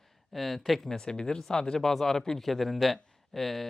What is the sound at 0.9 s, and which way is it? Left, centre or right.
Speech, left.